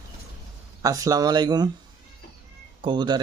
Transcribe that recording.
আসসালামু আলাইকুম। কবুতরের।